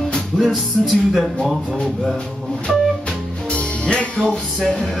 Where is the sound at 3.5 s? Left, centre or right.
Left.